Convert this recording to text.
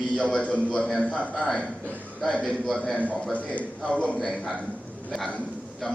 มีเยาวชนตัวแทนภาคใต้ ได้เป็นตัวแทนของประเทศเข้าร่วมแข่งขันและขันจำ